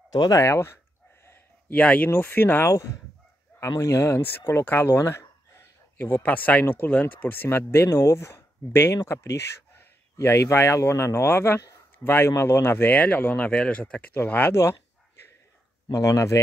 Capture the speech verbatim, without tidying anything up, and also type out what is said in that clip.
Toda ela. E aí no final, amanhã, antes de colocar a lona, eu vou passar inoculante por cima de novo, bem no capricho. E aí vai a lona nova, vai uma lona velha, a lona velha já tá aqui do lado, ó. Uma lona velha.